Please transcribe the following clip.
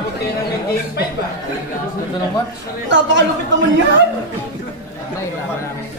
Napakalupit naman yan!